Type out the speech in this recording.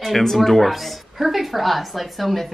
And some dwarfs. Rabbit. Perfect for us, like so mythical.